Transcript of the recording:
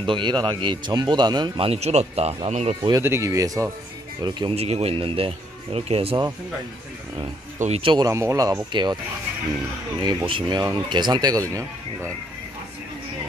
운동이 일어나기 전보다는 많이 줄었다라는 걸 보여드리기 위해서 이렇게 움직이고 있는데, 이렇게 해서 또 위쪽으로 한번 올라가 볼게요. 여기 보시면 계산대거든요. 그러니까.